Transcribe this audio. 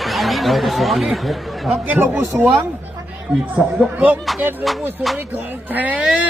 อันนี้หลวงปู่สวงนี่ล็อกเก็ตหลวงปู่สวง อีก2 ยก ล็อกเก็ตหลวงปู่สวงนี่ของแท้